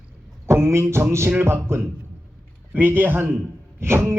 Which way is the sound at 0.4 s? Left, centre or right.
Right.